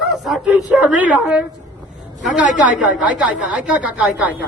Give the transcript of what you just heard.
साठी शामील आहे. काका, ऐका, ऐका, ऐका, ऐका, ऐका, ऐका, काका, ऐका, ऐका.